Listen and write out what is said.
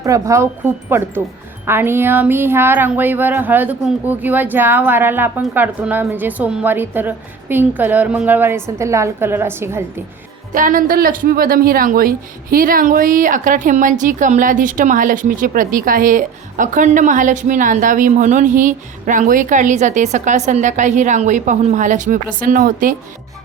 प्रभाव खूप पडतो. आणि मी ह्या रांगोळीवर हळद कुंकू किंवा ज्या वाराला आपण काढतो ना, म्हणजे सोमवारी तर पिंक कलर, मंगळवारी असेल तर लाल कलर अशी घालते. त्यानंतर लक्ष्मीपदम ही रांगोळी. ही रांगोळी 11 ठेंबांची कमलाधिष्ठ महालक्ष्मीचे प्रतीक आहे. अखंड महालक्ष्मी नांदावी म्हणून ही रांगोळी काढली जाते. सकाळ संध्याकाळ ही रांगोळी पाहून महालक्ष्मी प्रसन्न होते.